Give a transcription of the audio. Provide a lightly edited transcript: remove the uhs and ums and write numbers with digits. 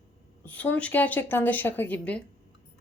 Sonuç gerçekten de şaka gibi.